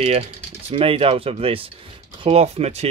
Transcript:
Here, it's made out of this cloth material.